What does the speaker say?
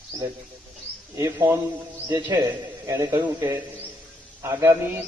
એટલે એ ફોન જે છે એણે કહ્યું કે આગામી